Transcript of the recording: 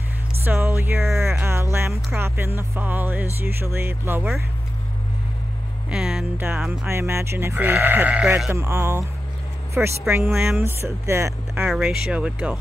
So your lamb crop in the fall is usually lower. And I imagine if we had bred them all for spring lambs, that our ratio would go